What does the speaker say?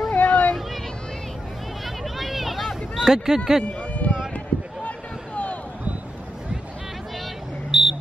Good, good, good.